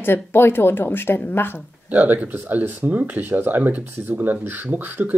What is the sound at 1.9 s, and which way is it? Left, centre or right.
Speech, right.